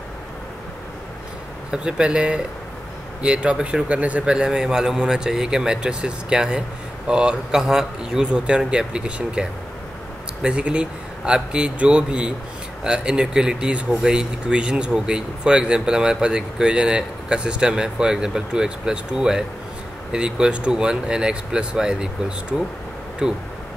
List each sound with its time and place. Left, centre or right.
1.7 s speech: centre
4.2 s speech: centre